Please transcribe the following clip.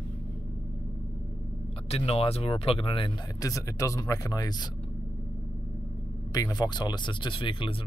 I didn't know as we were plugging it in, it doesn't recognise being a Vauxhall. It says this vehicle isn't